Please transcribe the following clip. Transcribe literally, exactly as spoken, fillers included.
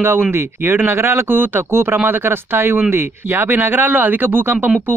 ఉంది. ఏడు నగరాలకు తక్కువ ప్రమాదకర స్థాయి ఉంది. యాభై నగరాల్లో అధిక భూకంప ముప్పు.